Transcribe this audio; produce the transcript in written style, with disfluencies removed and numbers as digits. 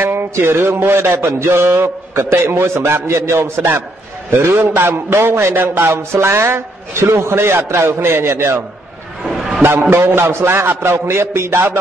ជារឿងមួយដែលបញ្យលកតិមួយសម្រាប់ញាតិញោមស្ដាប់ រឿងដើមដូងហើយនិងដើមស្លាឆ្លោះគ្នាអត់ត្រូវគ្នាញាតិញោម។ ដើមដូងដើមស្លាអត់ត្រូវគ្នាពីរដើម។